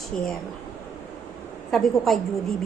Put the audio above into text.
Cashier. Sabi ko kay Judy,